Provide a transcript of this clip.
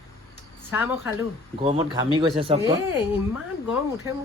চাহ মই খালো। গৰমত ঘামি গৈছে চব। এই ইমান গৰম উঠে।